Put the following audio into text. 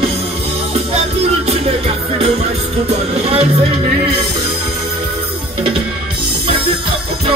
É duro te negar, filho, mas tu dói mais em mim. Mas então.